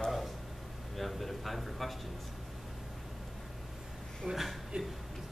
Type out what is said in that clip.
Charles. We have a bit of time for questions. It,